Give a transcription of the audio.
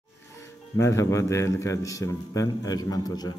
Merhaba değerli kardeşlerim, ben Ercüment Hoca.